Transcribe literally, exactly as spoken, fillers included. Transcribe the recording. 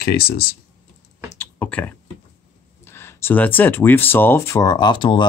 cases. Okay. So that's it. We've solved for our optimal value.